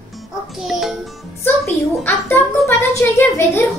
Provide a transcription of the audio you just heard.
Okay. सो पीहू, अब तो आपको पता चल गया वेदर।